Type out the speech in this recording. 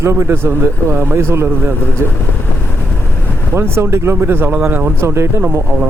Kilometres வந்து மைசூர்லேருந்து வந்துருச்சு. 170 kilometres அவ்வளோதாங்க. 178 நம்ம அவ்வளோதான்.